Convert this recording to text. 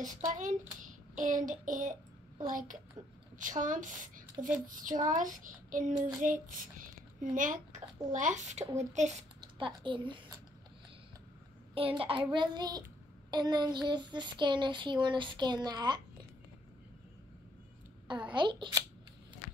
This button, and it like chomps with its jaws and moves its neck left with this button. And then here's the scanner if you want to scan that. Alright.